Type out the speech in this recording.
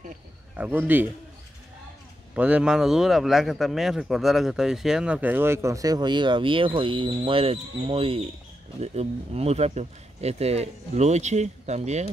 Algún día. Poner mano dura, Blanca también, recordar lo que estoy diciendo, que digo, el consejo llega viejo y muere muy, muy rápido. Luchi también.